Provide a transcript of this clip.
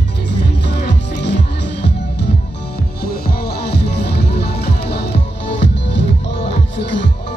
This time for Africa. We're all Africa. We're all Africa.